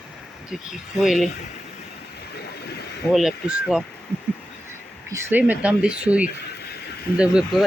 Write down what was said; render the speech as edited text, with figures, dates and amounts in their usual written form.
Такі хвилі. Оля пішла. Пішли ми там десь чоловік де виплила.